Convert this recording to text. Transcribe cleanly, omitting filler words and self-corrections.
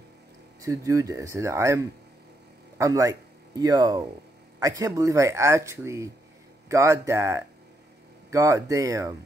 to do this, and I'm like, yo, I can't believe I actually got that. God damn.